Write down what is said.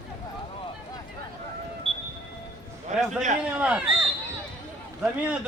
Реф, заміни у нас. Заміни.